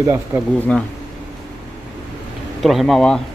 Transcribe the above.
Dawka główna trochę mała.